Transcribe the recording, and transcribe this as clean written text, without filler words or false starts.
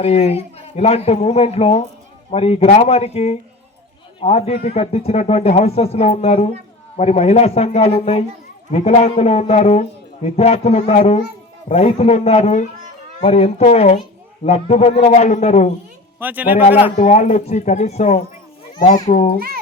మరి ఇలాంటి మూమెంట్లో మరి ఈ గ్రామానికి ఆర్డిటి కట్టించినటువంటి హౌసెస్లో ఉన్నారు. మరి మహిళా సంఘాలు ఉన్నాయి, వికలాంగులు ఉన్నారు, విద్యార్థులు ఉన్నారు, రైతులు ఉన్నారు, మరి ఎంతో లబ్ధి పొందిన వాళ్ళు ఉన్నారు. మరి అలాంటి వాళ్ళు వచ్చి కనీసం మాకు